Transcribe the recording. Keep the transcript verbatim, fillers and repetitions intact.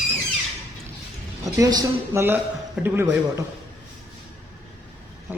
അത്യാവശ്യം നല്ല അടിപൊളി വൈബാട്ടോ.